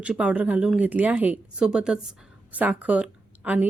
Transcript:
Powder घालून घेतली आहे. सोबतच साखर आणि